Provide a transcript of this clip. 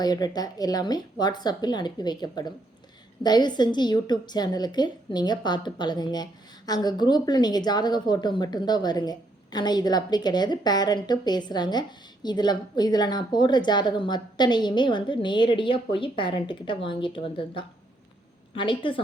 Biodata எல்லாமே வாட்ஸ்அப்பில் அனுப்பி வைக்கப்படும். தயவு செஞ்சு யூடியூப் சேனலுக்கு நீங்கள் பார்த்து பழகுங்க. அங்கே குரூப்பில் நீங்கள் ஜாதக ஃபோட்டோ மட்டும்தான் வருங்க. ஆனால் இதில் அப்படி கிடையாது. பேரண்ட்டும் பேசுகிறாங்க. இதில் நான் போடுற ஜாதகம் அத்தனையுமே வந்து நேரடியாக போய் பேரண்ட்டுக்கிட்ட வாங்கிட்டு வந்தது தான். அனைத்து.